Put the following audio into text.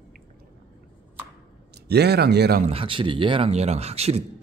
얘랑 얘랑은 확실히, 얘랑 얘랑 확실히.